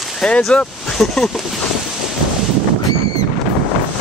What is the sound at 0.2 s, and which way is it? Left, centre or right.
Speech, centre.